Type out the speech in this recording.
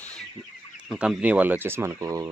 Company వాళ్ళు వచ్చేసి మనకు.